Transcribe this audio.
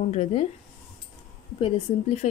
இப்போ இதை சிம்பிளிஃபை.